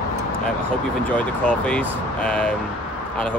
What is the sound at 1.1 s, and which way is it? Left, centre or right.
Speech, centre.